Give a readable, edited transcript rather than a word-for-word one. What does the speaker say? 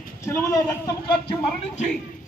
సిలువలో రక్తం కార్చి మరణించి.